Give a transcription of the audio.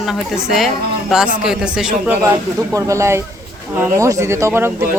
হইতেছে। তো আজকে হইতেছে শুক্রবার, দুপুরবেলায় মসজিদে তবারক দিব।